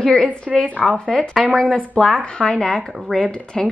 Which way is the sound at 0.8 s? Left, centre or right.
Centre.